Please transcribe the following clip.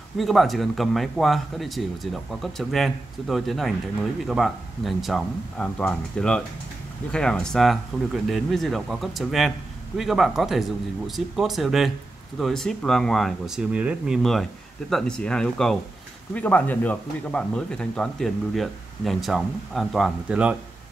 Quý vị các bạn chỉ cần cầm máy qua các địa chỉ của didongcaocap.vn, chúng tôi tiến hành thay mới vì các bạn nhanh chóng, an toàn và tiện lợi. Những khách hàng ở xa không điều kiện đến với didongcaocap.vn, quý vị các bạn có thể dùng dịch vụ ship code COD. Chúng tôi ship loa ngoài của Xiaomi Redmi 10 đến tận địa chỉ hàng yêu cầu. Quý vị các bạn nhận được, quý vị các bạn mới phải thanh toán tiền bưu điện, nhanh chóng, an toàn và tiện lợi.